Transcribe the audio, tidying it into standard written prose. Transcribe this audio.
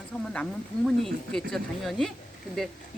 서문, 남문, 북문이 있겠죠, 당연히. 근데.